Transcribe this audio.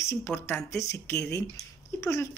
Importantes se queden y pues los